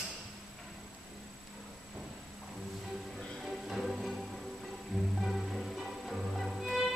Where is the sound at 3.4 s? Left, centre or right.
Centre.